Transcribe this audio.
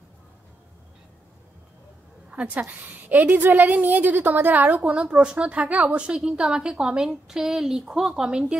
আচ্ছা, এডি জুয়েলারি নিয়ে যদি তোমাদের আরও কোনো প্রশ্ন থাকে অবশ্যই কিন্তু আমাকে কমেন্টে লিখো, কমেন্টে।